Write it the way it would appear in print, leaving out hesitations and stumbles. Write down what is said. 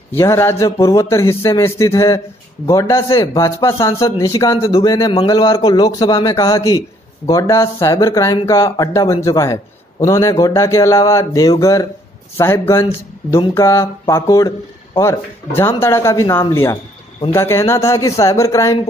यह राज्य पूर्वोत्तर हिस्से में स्थित है। गोड्डा से भाजपा सांसद निशिकांत दुबे ने मंगलवार को लोकसभा में कहा कि गोड्डा साइबर क्राइम का अड्डा बन चुका है। उन्होंने गोड्डा के अलावा देवघर, साहिबगंज, दुमका, पाकुड़ और जामताड़ा का भी नाम लिया। उनका कहना था कि साइबर क्राइम।